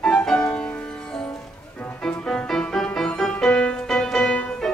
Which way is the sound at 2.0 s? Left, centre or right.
Centre.